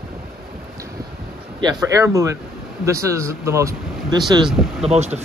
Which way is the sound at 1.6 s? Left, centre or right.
Centre.